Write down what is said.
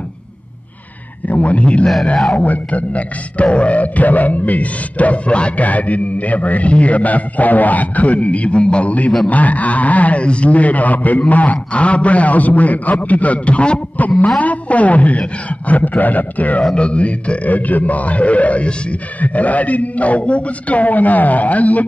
And when he let out with the next story, telling me stuff like I didn't ever hear before, I couldn't even believe it. My eyes lit up and my eyebrows went up to the top of my forehead, crept right up there underneath the edge of my hair, you see. And I didn't know what was going on. I looked.